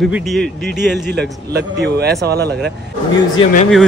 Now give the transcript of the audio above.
अभी भी DDLJ लगती हो, ऐसा वाला लग रहा है। म्यूजियम है,